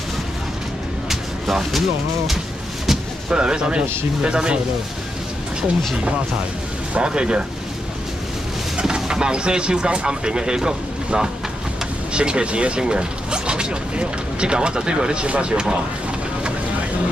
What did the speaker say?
来，云龙哦。过来买啥物？买啥物？恭喜发财！帮我摕起来。网西手工安平的虾果，来，先摕钱的先赢。这个我绝对无咧抢甲相拍。